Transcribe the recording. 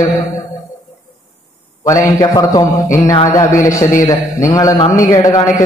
വലഇൻ കഫർതും ഇന്ന അദാബി ലശദീദ്. നിങ്ങൾ നന്ദി കേട് കാണിക്കുക.